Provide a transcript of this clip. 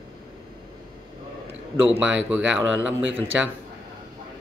Độ mài của gạo là 50%.